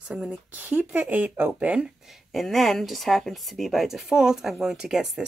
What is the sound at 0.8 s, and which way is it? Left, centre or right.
Speech, centre.